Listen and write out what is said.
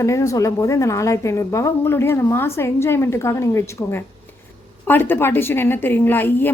சொல்லும் போது இந்த 4500 ரூபாவை உங்களுடைய அந்த மாத என்ஜாய்மெண்ட்டுக்காக நீங்கள் வச்சுக்கோங்க. அடுத்த பார்ட்டிஷன் என்ன தெரியுங்களா?